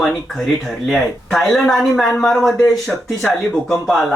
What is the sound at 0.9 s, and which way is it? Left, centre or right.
Speech, centre.